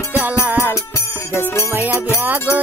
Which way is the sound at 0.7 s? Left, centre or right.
Left.